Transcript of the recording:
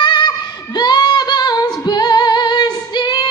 The bombs bursting.